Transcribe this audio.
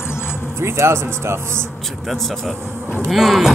3,000 stuffs. Check that stuff out.